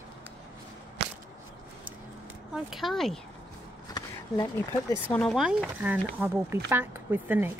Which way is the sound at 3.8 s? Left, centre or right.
Centre.